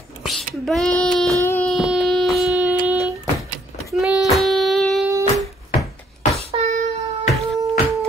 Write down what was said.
Me. Me.